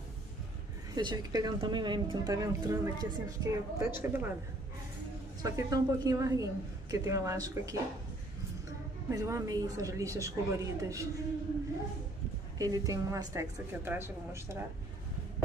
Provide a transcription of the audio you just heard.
Eu tive que pegar um tamanho M, que não tava entrando aqui, assim, eu fiquei até descabelada. Só que ele tá um pouquinho larguinho, porque tem um elástico aqui. Mas eu amei essas listras coloridas. Ele tem um lastex aqui atrás, que eu vou mostrar.